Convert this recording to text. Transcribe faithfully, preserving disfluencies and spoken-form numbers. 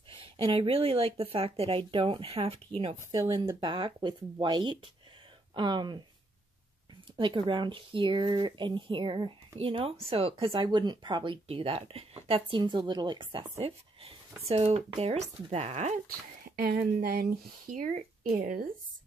And I really like the fact that I don't have to, you know, fill in the back with white, um, like around here and here, you know, so, 'cause I wouldn't probably do that. That seems a little excessive. So there's that. And then here is